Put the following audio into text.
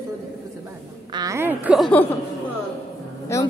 Solo perché fosse bella. Ah, ecco. È un